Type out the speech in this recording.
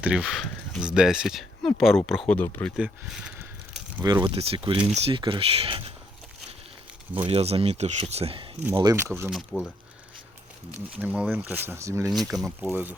З 10. Ну, пару проходів пройти. Вирвати ці корінці, коротше. Бо я замітив, що це і малинка вже на поле. Не малинка, це земляніка на поле.